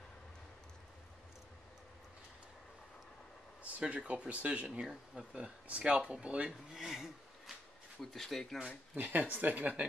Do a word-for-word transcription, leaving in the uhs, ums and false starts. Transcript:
Surgical precision here with the scalpel blade. With the steak knife. Yeah, steak knife.